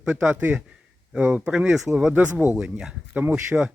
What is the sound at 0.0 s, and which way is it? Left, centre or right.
A man's voice, centre.